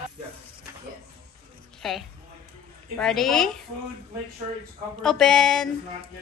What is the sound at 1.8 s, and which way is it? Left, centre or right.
Speech, centre.